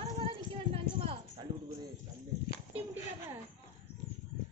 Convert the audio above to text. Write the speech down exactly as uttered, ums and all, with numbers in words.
நிக்க வேண்டாம், அங்க வா. கல்லு விட்டு போகுது, கல்லு. முட்டி முட்டிக்காத.